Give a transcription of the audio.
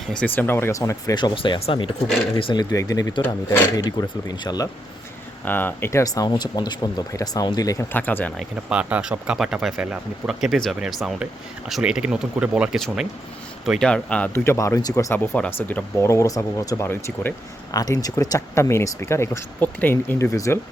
এই সিস্টেমটা আমার কাছে অনেক ফ্রেশ অবস্থায় আছে। আমি এটা খুব রিসেন্টলি দু একদিনের ভিতরে আমি এটা রেডি করে ফেলবো ইনশাল্লাহ। এটার সাউন্ড হচ্ছে 50 পর্যন্ত ভাই। এটা সাউন্ড দিলে এখানে থাকা যায় না, এখানে পাটা সব কাপা টাপায় ফেলে, আপনি পুরো কেঁপে যাবেন এর সাউন্ডে। আসলে এটাকে নতুন করে বলার কিছু নেই। তো এটার দুইটা 12 ইঞ্চি করে সাবউফার আছে, দুইটা বড় বড় সাবউফার হচ্ছে 12 ইঞ্চি করে, 8 ইঞ্চি করে চারটা মেন স্পিকার, এগুলো প্রত্যেকটা ইন্ডিভিজুয়াল।